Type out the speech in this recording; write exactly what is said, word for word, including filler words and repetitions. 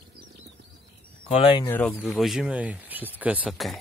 Kolejny rok wywozimy i wszystko jest ok.